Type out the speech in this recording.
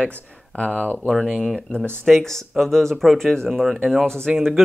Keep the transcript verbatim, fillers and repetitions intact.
Uh, learning the mistakes of those approaches and learn and also seeing the good.